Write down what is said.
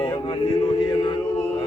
Афиногена,